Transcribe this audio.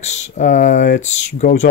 It goes